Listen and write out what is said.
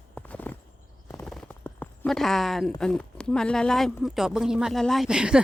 มาถ่าอันหิมะละลาย มาจอบเบิ่งหิมะละลายไป